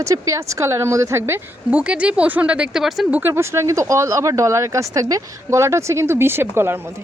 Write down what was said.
হচ্ছে পেঁয়াজ কালারের মধ্যে থাকবে। বুকের যে পোর্শনটা দেখতে পাচ্ছেন, বুকের পোর্শনটা কিন্তু অল ওভার ডলারের কাজ থাকবে। গলাটা হচ্ছে কিন্তু বিশেপ গলার মধ্যে।